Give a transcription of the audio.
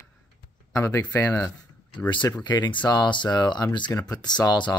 I'm a big fan of the reciprocating saw, so I'm just going to put the Sawzall